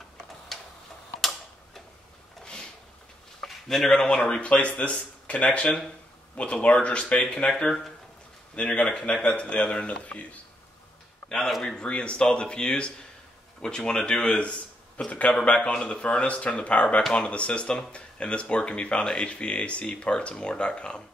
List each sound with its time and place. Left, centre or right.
0.5 s tick-tock: centre
3.4 s a sound: centre
3.9 s speech: left
11.2 s a man's voice: centre
11.7 s speech: left
15.0 s speech: left